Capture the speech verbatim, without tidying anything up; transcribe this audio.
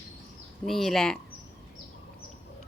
นี่แหละ